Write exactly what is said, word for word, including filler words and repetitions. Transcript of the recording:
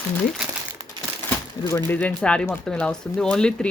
ఉంది. ఇదిగోండి డిజైన్, శారీ మొత్తం ఇలా వస్తుంది. Only three.